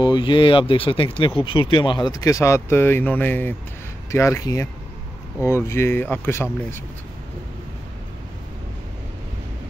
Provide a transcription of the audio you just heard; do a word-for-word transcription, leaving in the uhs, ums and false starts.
तो ये आप देख सकते हैं कितनी खूबसूरती और महारत के साथ इन्होंने तैयार की हैं और ये आपके सामने है इस वक्त।